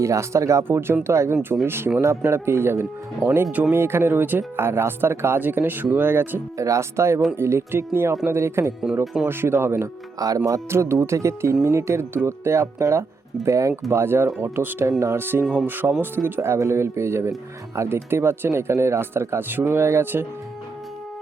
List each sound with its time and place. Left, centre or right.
0.0 s speech: right
0.7 s speech: right
3.5 s speech: right
3.8 s speech: right
6.6 s speech: right
10.2 s speech: right
10.7 s speech: right
13.9 s speech: right
14.8 s speech: right
15.2 s speech: right